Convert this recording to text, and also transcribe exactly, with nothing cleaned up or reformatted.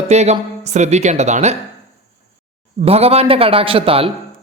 പ്രത്യേകം ശ്രദ്ധിക്കേണ്ടതാണ്. ഭഗവാന്റെ കടാക്ഷത്താൽ.